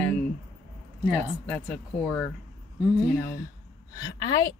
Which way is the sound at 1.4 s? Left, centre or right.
Centre.